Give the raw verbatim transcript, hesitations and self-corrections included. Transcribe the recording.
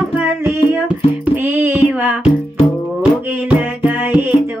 फलियो मेवा, भोग लगाए।